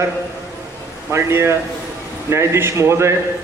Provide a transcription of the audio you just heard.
माननीय न्यायाधीश महोदय.